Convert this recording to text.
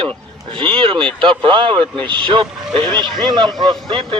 Вірний та праведний, щоб гріхи нам простити.